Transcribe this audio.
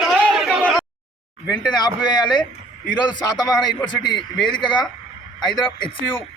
వెంటనే ఆపివేయాలి. ఈరోజు శాతవాహన యూనివర్సిటీ వేదికగా హైదరాబాద్ హెచ్సియు.